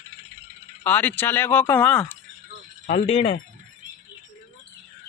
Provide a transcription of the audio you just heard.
आरी चलेगो का वहाँ हल्दीन है।